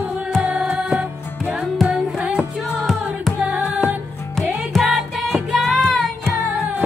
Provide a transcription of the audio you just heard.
Yang menghancurkan tega-teganya.